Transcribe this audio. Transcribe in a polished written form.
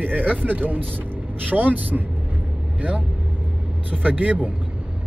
Eröffnet er uns Chancen, ja, zur Vergebung.